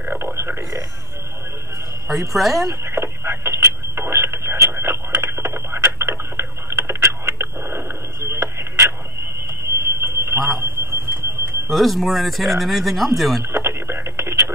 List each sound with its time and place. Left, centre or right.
0.0 s a sound: right
2.0 s speech: centre
2.7 s radio: right
9.7 s a sound: right
11.6 s speech: centre
13.4 s radio: right